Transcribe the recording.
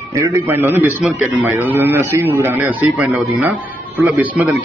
Negative பாயிண்ட்ல வந்து bismuth cadmium. இது வந்து சி கொடுக்குறாங்க இல்லையா, சி பாயிண்ட்ல பார்த்தீங்கன்னா ஃபுல்லாக பிஸ்மத் அண்ட்